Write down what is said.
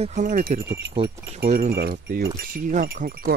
離れてると聞こえるんだろうっていう不思議な感覚は。